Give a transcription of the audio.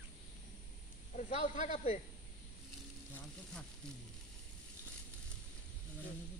আরে জাল থাকাতে জাল তো থাকতেই।